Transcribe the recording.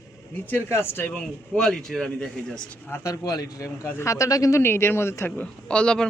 নিচের কাজটা এবং কোয়ালিটির আমি দেখাই জাস্ট, হাতার কোয়ালিটির এবং কাজের। হাতাটা কিন্তু নেটের মধ্যে থাকবে, অল ওভার।